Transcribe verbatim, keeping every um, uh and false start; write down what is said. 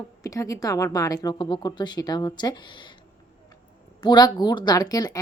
পিঠা কিন্তু আমার মা আরেক রকমও করতো, সেটা হচ্ছে পুরা গুড় নারকেল।